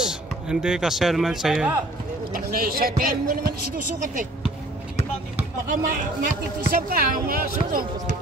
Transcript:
Hindi kasi naman sa'yo. Sa tingin mo naman sinusukat eh. Baka matitisan pa, masunog.